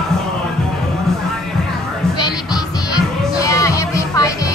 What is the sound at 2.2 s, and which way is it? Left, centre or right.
Music, centre.